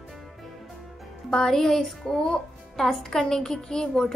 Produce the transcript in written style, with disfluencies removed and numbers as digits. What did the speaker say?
बारी है इसको टेस्ट करने की कि वाटर।